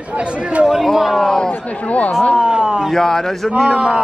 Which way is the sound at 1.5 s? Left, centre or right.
Left.